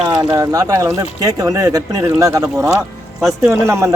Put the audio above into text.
அந்த நாட்டாங்களை வந்து கேக்கை வந்து கட் பண்ணியிருக்குன்னு தான் காட்ட போகிறோம். ஃபஸ்ட்டு வந்து நம்ம அந்த